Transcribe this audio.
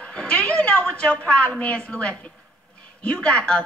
Do you know what your problem is, Loueffie? You got a